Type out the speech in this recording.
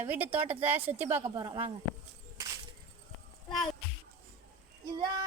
வீட்டு தோட்டத்தை சுற்றி பார்க்க போகிறோம், வாங்க. இதுதான்.